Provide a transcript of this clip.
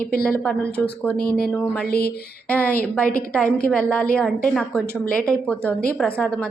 పిల్లల పనులు చూసుకొని నేను మళ్ళీ బయటికి టైంకి వెళ్ళాలి అంటే నాకు కొంచెం లేట్ అయిపోతుంది ప్రసాదం.